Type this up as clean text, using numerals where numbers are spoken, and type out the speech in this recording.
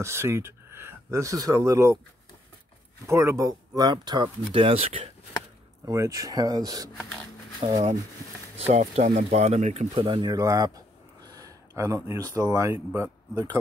Seat. This is a little portable laptop desk which has soft on the bottom you can put on your lap. I don't use the light, but the